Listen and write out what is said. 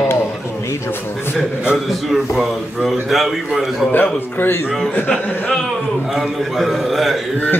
Major pause. That was a super pause, bro. That we run. That was crazy. Bro. I don't know about all that. You heard?